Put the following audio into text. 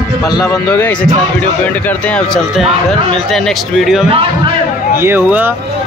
पल्ला बंद हो गया। इसी के साथ वीडियो को एंड करते हैं। अब चलते हैं घर, मिलते हैं नेक्स्ट वीडियो में। ये हुआ।